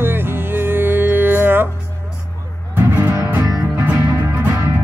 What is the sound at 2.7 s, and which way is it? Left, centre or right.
Music, right.